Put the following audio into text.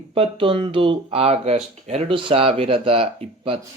21 August 2020.